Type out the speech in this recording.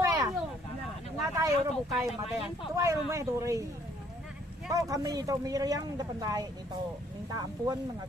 Nadai orang bukai madah tuai rumah Duri. Tu kami tu miring da pendai ditu minta ampun.